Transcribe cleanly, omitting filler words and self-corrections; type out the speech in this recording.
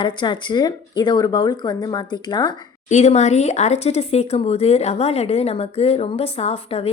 அரைச்சாச்சு. இதை ஒரு பவுலுக்கு வந்து மாற்றிக்கலாம். இது மாதிரி அரைச்சிட்டு சேர்க்கும்போது ரவா லட்டு நமக்கு ரொம்ப சாஃப்டாகவே.